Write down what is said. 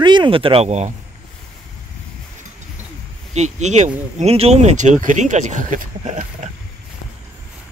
풀리는 거더라고. 이게 운 좋으면 저 그린까지 가거든.